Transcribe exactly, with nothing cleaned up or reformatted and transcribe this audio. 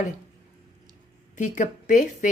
Olha, fica perfeito.